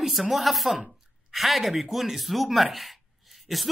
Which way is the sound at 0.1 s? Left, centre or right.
Centre.